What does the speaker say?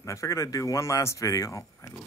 And I figured I'd do one last video. Oh, my little